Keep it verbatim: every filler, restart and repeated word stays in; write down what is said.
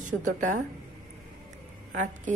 সুতোটা আটকে।